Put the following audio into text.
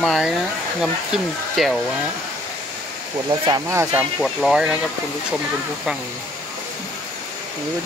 ไม้นะน้ำจิ้มแจ่วฮะ ขวดละ35 3ขวด100นะครับคุณผู้ชมคุณผู้ฟัง นี่ก็